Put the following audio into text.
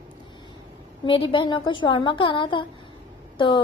मेरी बहनों को शवारमा खाना था तो।